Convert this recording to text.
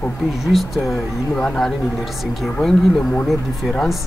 Copie juste, ini pvanu hale nile risingie wengi, le mwone différence.